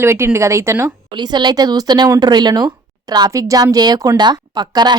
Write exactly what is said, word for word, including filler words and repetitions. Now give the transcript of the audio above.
పెట్టిండు కదా ఇతను. పోలీసులు అయితే చూస్తూనే ఉంటారు వీళ్ళను, ట్రాఫిక్ జామ్ చేయకుండా పక్క.